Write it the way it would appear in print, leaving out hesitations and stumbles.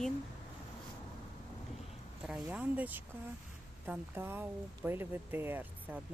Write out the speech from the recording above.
Трояндочка Тантау Бельведер. Це одна.